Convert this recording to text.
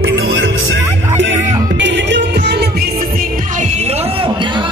You know what I'm saying?